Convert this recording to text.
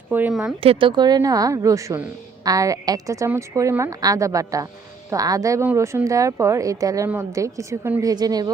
পরিমাণ থেতো করে নেওয়া রসুন আর 1 চা চামচ পরিমাণ আদা বাটা। তো আদা এবং রসুন দেওয়ার পর এই তেলের মধ্যে কিছুক্ষণ ভেজে নেব।